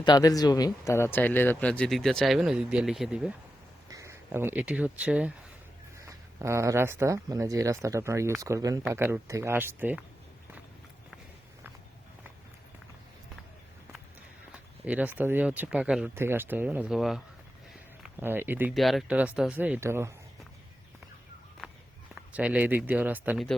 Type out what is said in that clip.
তাদের জমি, তারা চাইলে আপনার যেদিক দিয়ে চাইবেন ওই দিক দিয়ে লিখে দিবে। এবং এটি হচ্ছে রাস্তা, মানে যে রাস্তাটা আপনারা ইউজ করবেন পাকা রুট থেকে আসতে। এই রাস্তা দিয়ে হচ্ছে পাকা রুট থেকে আসতে পারবেন, অথবা এদিক দিয়ে আরেকটা রাস্তা আছে, এটাও চাইলে এদিক দিয়েও রাস্তা নিতে।